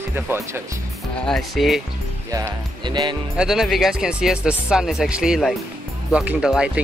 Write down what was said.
For a church. I see. Yeah, and then I don't know if you guys can see us, the sun is actually like blocking the lighting.